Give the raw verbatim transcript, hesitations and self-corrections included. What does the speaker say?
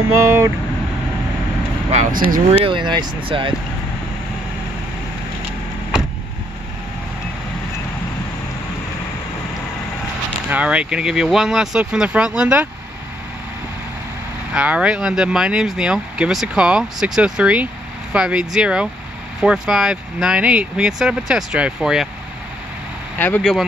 Mode. Wow, this thing's really nice inside. All right, gonna give you one last look from the front, Linda. All right, Linda, my name's Neil. Give us a call, six oh three, five eight zero, four five nine eight. We can set up a test drive for you. Have a good one.